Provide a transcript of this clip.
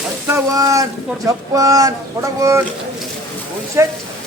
57, 56, थोडा गोल 200.